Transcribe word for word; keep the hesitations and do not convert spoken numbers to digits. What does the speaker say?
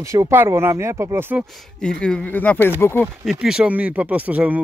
Się uparło na mnie po prostu i, i na Facebooku i piszą mi po prostu, że